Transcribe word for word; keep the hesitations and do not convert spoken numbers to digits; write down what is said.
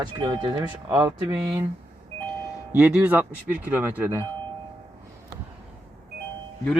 Kaç kilometre demiş? altı bin yedi yüz altmış bir kilometrede.